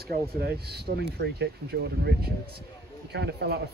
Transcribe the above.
Goal today, stunning free kick from Jordan Richards. You kind of fell out of